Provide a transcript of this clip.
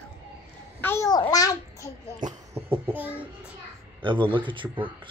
I don't like to Evelyn, look at your books.